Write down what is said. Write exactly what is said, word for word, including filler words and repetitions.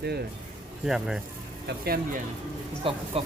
เดอร์ เพียบเลย กับแก้มเบียร์กรอบกรอบ